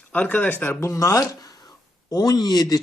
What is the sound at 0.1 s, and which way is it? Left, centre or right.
Speech, centre.